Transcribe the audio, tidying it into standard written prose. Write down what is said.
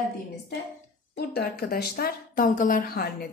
Geldiğimizde burada arkadaşlar dalgalar haline.